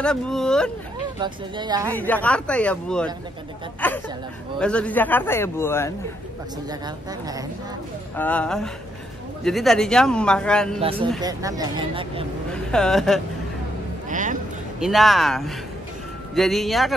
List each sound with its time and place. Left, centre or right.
0.0 s a man's voice: centre
1.2 s speech: centre
2.0 s a man's voice: centre
6.7 s speech: centre
8.2 s a man's voice: centre
10.8 s speech: centre
12.4 s speech: centre
14.0 s speech: right
14.8 s a man's voice: centre